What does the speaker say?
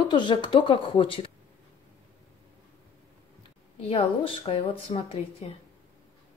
Тут уже кто как хочет. Я ложкой, вот смотрите.